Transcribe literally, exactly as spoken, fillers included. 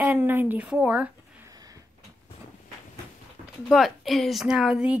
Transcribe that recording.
N ninety-four, but it is now the